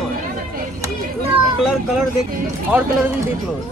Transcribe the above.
Colour देख और colour भी देख लो।